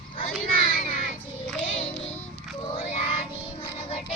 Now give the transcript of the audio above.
अभिमानाची लेणी, पोलादी मनगटे.